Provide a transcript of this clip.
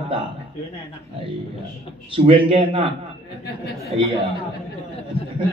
Iya. Suwen enak. Iya.